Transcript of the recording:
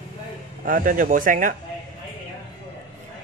Trên dầu bộ xăng đó.